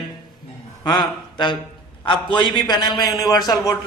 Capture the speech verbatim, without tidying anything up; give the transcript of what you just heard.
हाँ, तो आप कोई भी पैनल में यूनिवर्सल बोर्ड।